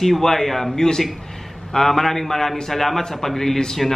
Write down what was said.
Music. Maraming maraming salamat sa pag-release nyo.